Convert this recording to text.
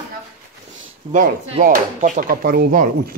Val, patakaparó val, úgy.